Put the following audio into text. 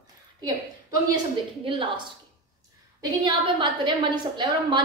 ठीक है। तो हम ये सब देखेंगे लास्ट के, लेकिन यहाँ पे हम बात कर रहे हैं मनी सप्लाई, और हम।